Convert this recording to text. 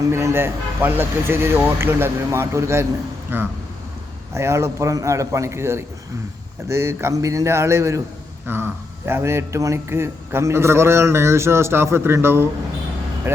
കമ്പനീന്റെ പള്ളക്ക് ചെറിയൊരു ഹോട്ടലുണ്ടായിരുന്നു, ഒരു മാട്ടൂർക്കാരന്. അയാളിപ്പുറം അവിടെ പണിക്ക് കയറി. അത് കമ്പനീന്റെ ആളേ വരൂ. രാവിലെ 8 മണിക്ക് കമ്പനി. എത്ര കുറേ ആളുണ്ട് ഏകദേശം? സ്റ്റാഫ് എത്ര ഉണ്ടാവും?